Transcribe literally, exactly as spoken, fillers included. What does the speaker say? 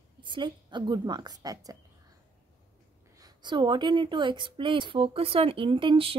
It's like a good marks, that's it. So what you need to explain is focus on intention.